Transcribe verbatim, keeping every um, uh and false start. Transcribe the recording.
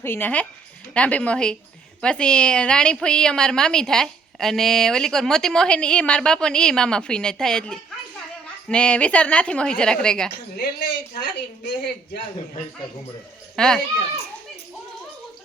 ફૂઈના હે રાંભી મોહી. પછી રાણી ફૂઈ અમાર મામી થાય અને ઓલી કોર મોતી મોહી ને એ મારા બાપો ને એ મામા ફૂઈને થાય એટલી ને વિસાર નાથી મોહી જરાક રેગા. લે લે થારી બેહે જ જાવ. હા.